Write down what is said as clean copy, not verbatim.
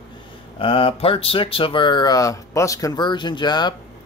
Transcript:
Part 6 of our bus conversion job.